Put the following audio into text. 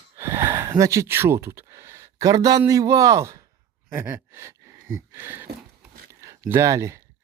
Значить, що тут? Карданний вал. Далі.